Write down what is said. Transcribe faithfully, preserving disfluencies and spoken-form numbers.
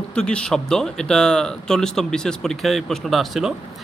Portuguese শব্দ। এটা চল্লিশতম BCS পরীক্ষায় এই প্রশ্নটা আসছিল।